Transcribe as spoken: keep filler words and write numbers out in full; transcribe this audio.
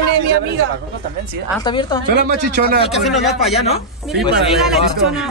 Mi amiga. También, sí. Ah, está abierto. Son las más chichonas. Hay que hacernos más para allá, ¿no? Sí, mi amiga la chichona.